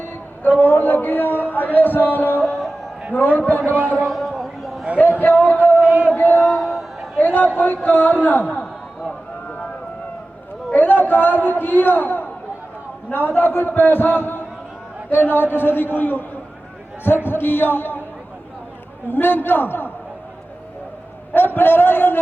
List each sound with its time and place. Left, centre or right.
0.0 s a sound: left
0.6 s speech: left
3.7 s speech: right
4.0 s a sound: centre
5.2 s speech: left
5.8 s chant: right
6.1 s speech: left
6.6 s a sound: centre
7.2 s speech: left
10.7 s a man's voice: left
17.2 s a man's voice: left
19.0 s a man's voice: left
21.3 s a man's voice: left